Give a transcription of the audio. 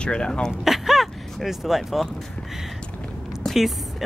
It at home. It was delightful. Peace.